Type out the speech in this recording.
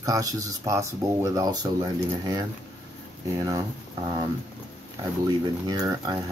Cautious as possible with also lending a hand. You know, I believe in here I